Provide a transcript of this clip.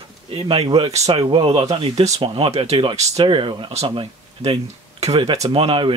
It may work so well that I don't need this one. I might be able to do like stereo on it or something, and then convert it back to mono.